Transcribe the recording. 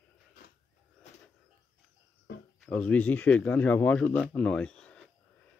Os vizinhos chegando já vão ajudando nós.